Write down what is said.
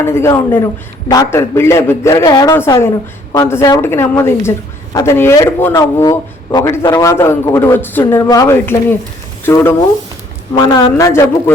రానిదిగా ఉండెను. డాక్టర్ పిళ్ళే బిగ్గరగా ఏడవసాగాను. కొంతసేపటికి నెమ్మదించెను. అతని ఏడుపు నవ్వు ఒకటి తర్వాత ఇంకొకటి వచ్చుచుండెను. బాబా ఇట్లని, చూడుము, మన అన్న జబ్బు.